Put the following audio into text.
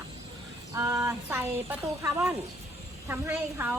ใส่ประตูคาร์บอน ทำให้เขา